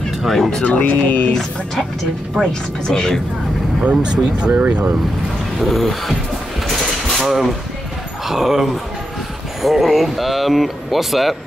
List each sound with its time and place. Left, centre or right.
0.2 s speech: centre
0.7 s speech: left
2.4 s speech: centre
3.9 s speech: right
4.5 s speech: right
5.6 s speech: centre
7.2 s speech: centre